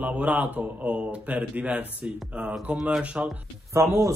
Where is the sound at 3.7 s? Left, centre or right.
Right.